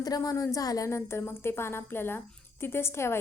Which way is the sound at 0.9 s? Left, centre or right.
Left.